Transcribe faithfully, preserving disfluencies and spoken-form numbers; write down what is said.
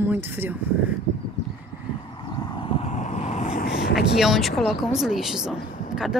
Muito frio. Aqui é onde colocam os lixos, ó. Cada